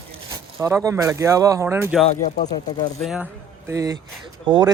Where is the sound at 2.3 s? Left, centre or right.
Left.